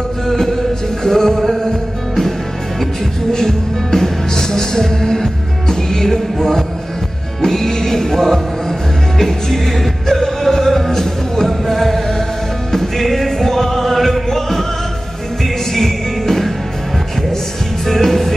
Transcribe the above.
De tes colères, es-tu toujours sincère? Dis-le-moi, oui, dis-moi, es-tu heureuse ou amère? Dévoile-moi tes désirs, qu'est-ce qui te fait